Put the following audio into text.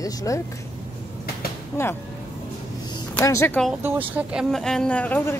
Is leuk. Nou, daar is ik al. Doe eens gek en Roderick.